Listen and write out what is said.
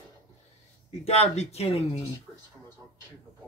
You gotta be kidding me.